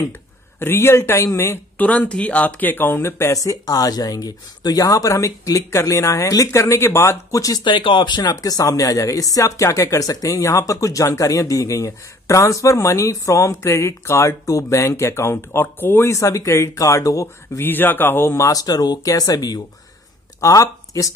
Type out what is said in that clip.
Real time में तुरंत ही आपके अकाउंट में पैसे आ जाएंगे। तो यहां पर हमें क्लिक कर लेना है। क्लिक करने के बाद कुछ इस तरह का ऑप्शन आपके सामने आ जाएगा। इससे आप क्या क्या कर सकते हैं, यहां पर कुछ जानकारियां दी गई हैं। Transfer money from credit card to bank account, और कोई सा भी क्रेडिट कार्ड हो, वीजा का हो, मास्टर हो, कैसा भी हो, आप इस